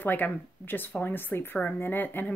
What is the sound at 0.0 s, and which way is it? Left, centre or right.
Speech, left.